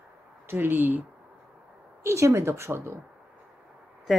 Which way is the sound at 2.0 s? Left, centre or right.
Right.